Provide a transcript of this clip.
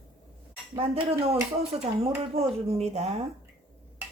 만들어 놓은 소스 장모를 부어줍니다.